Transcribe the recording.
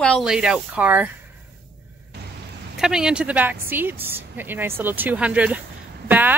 Well laid out car. Coming into the back seat, got your nice little 200 bag.